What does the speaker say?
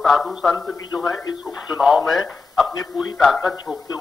साधु संत भी जो है इस उपचुनाव में अपनी पूरी ताकत झोंकते।